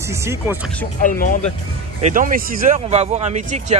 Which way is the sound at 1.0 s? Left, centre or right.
Left.